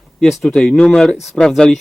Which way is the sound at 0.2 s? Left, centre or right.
Centre.